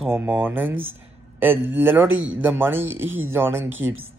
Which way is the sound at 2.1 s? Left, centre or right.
Right.